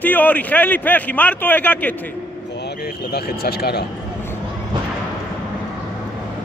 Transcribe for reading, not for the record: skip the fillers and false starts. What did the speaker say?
1 2 ხელი ფეხი, მარტო ეგ აკეთე. ხო, აგე ეხლა დახეთ საშკარა.